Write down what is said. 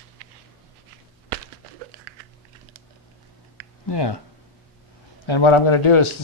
Yeah. And what I'm going to do is to